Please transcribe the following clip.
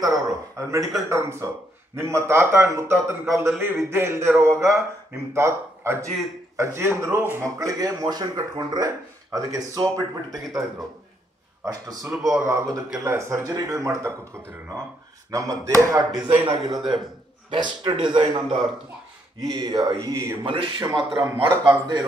ಅವರು ಅದು medical terms. ನಿಮ್ಮ ತಾತ ಮುತ್ತಾತನ ಕಾಲದಲ್ಲಿ ವಿದ್ಯೆ ಇಲ್ಲದೆ ಇರುವಾಗ ನಿಮ್ಮ ತಾತ ಅಜ್ಜಿಯಂದ್ರು ಮಕ್ಕಳಿಗೆ ಮೋಷನ್ ಕಟ್ಕೊಂಡ್ರೆ ಅದಕ್ಕೆ ಸೋಪ್ ಇಟ್ಬಿಟ್ಟು ತೆಗಿತಾ ಇದ್ರು. ಅಷ್ಟು ಸುಲಭವಾಗಿ ಆಗೋದಕ್ಕೆಲ್ಲ ಸರ್ಜರಿಗಳು ಮಾಡ್ತಾ ಕೂತ್ಕೋತೀರೇನೋ? ನಮ್ಮ ದೇಹ ಡಿಸೈನ್ ಆಗಿರೋದೇ ಬೆಸ್ಟ್ ಡಿಸೈನ್ ಅಂತ ಅರ್ಥ. ಈ ಮನುಷ್ಯ ಮಾತ್ರ ಮಾಡೋಕ್ಕಾಗದೆ.